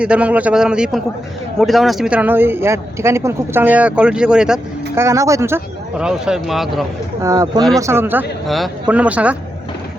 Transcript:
दर मंगळवारच्या बाजारामध्ये ही पण खूप मोठी दावण असते मित्रांनो. या ठिकाणी पण खूप चांगल्या क्वालिटीचे गोरे येतात. काका, नाव काय तुमचं? रावसाहेब महादराव. फोन नंबर सांगा तुमचा. हा. फोन नंबर सांगा.